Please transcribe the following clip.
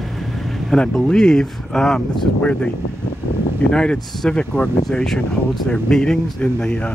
And I believe this is where the United Civic Organization holds their meetings in the